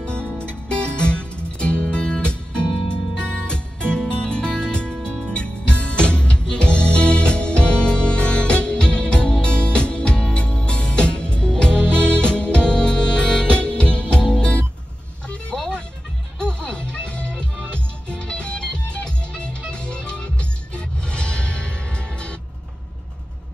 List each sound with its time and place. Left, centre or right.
0.0 s music: left
13.5 s music: left
15.5 s music: centre